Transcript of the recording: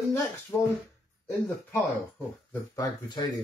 The next one in the pile, oh, the bag retaining.